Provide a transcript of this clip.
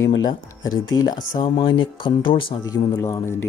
തന്നെയുമല്ല രതിയിൽ അസാമാന്യ കൺട്രോൾ സാധിക്കുമെന്നുള്ളതാണ് ഇതിന്റെ.